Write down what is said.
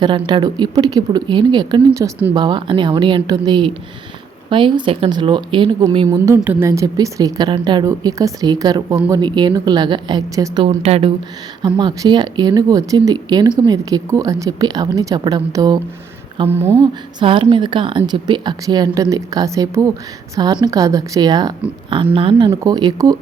అంటాడు. ఇప్పటికిప్పుడు ఏనుగు ఎక్కడి నుంచి వస్తుంది బావా అని అవని అంటుంది. 5 సెకండ్స్లో ఏనుగు మీ ముందు ఉంటుందని చెప్పి శ్రీకర్ అంటాడు. ఇక శ్రీకర్ వంగుని ఏనుగులాగా యాక్ట్ చేస్తూ ఉంటాడు. అమ్మ అక్షయ, ఏనుగు వచ్చింది, ఏనుగు మీదకి ఎక్కు అని చెప్పి అవని చెప్పడంతో అమ్మో సార్ మీదకా అని చెప్పి అక్షయ అంటుంది. కాసేపు సార్ను కాదు అక్షయ, నాన్న అనుకో ఎక్కు.